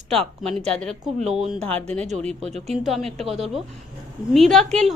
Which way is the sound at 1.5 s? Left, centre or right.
Right.